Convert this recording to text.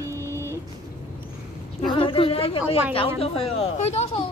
我走咗去喎。佢多數。